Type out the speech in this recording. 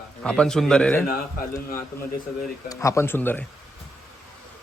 हा पण सुंदर आहे रे. ना, खालून आतमध्ये सगळं रिकामं. हा पण सुंदर आहे.